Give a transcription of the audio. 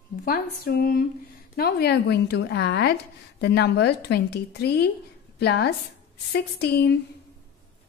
Ones room. Now we are going to add the number 23 plus 16.